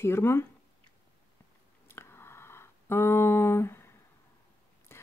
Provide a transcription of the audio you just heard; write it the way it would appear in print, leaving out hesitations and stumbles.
Фирма.